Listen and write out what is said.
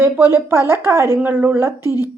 അതേപോലെ പല കാര്യങ്ങളിലുള്ള